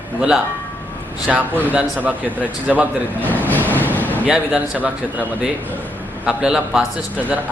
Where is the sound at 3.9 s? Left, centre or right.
Left.